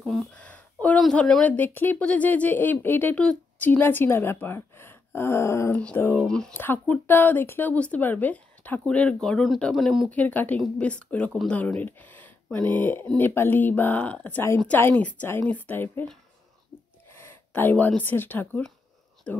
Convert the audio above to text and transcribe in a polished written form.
ওরকম ধরনের, মানে দেখলেই বোঝা যায় যে এইটা একটু চীনা চীনা ব্যাপার। তো ঠাকুরটা দেখলেও বুঝতে পারবে, ঠাকুরের গড়নটা মানে মুখের কাটিং বেশ ওইরকম ধরনের, মানে নেপালি বা চাইনিজ টাইপের, তাইওয়ানসের ঠাকুর। তো।